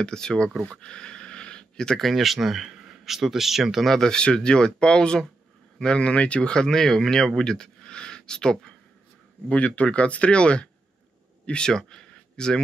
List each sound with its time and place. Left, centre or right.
0.0 s speech: centre
2.0 s speech: centre
3.8 s speech: centre